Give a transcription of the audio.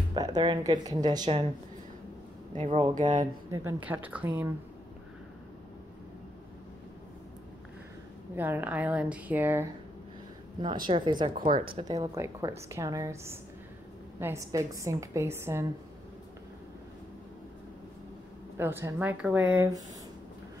But they're in good condition. They roll good. They've been kept clean. We got an island here. I'm not sure if these are quartz, but they look like quartz counters. Nice big sink basin. Built-in microwave.